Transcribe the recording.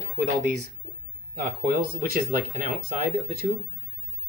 With all these coils, which is like an outside of the tube.